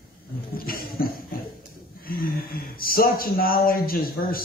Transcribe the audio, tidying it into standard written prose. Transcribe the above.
Such knowledge, as verse